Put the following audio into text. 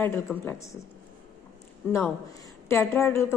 Complexes. Now tetrahedral.